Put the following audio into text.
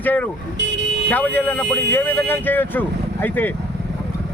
చేయరు. సేవ చేయాలన్నప్పుడు ఏ విధంగా చేయొచ్చు. అయితే.